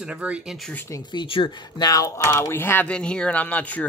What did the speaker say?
And a very interesting feature. Now, we have in here, and I'm not sure